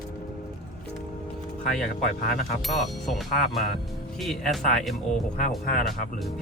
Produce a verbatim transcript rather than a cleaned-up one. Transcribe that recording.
ใครอยากจะปล่อยพาร์ทนะครับ ก็ส่งภาพมาที่ s i m o หกห้าหกห้า นะครับ หรือ